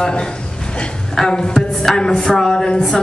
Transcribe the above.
But I'm a fraud and some.